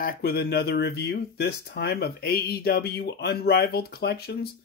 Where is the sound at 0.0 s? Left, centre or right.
Left.